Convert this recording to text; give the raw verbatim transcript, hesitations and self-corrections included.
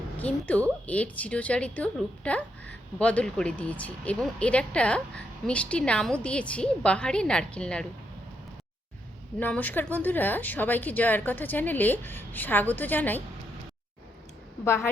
কিন্তু এর চিরচারিত রূপটা বদল করে দিয়েছি এবং এর একটা মিষ্টি নামও দিয়েছি, বাহারি নারকেল নাড়ু। নমস্কার বন্ধুরা, সবাইকে জয়ের কথা চ্যানেলে স্বাগত জানাই। বাহারি।